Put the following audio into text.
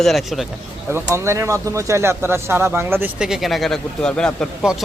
100 টাকা। এবং অনলাইনের মাধ্যমে চাইলে আপনারা সারা বাংলাদেশ থেকে কেনাকাটা করতে পারবেন আপনার পছন্দ।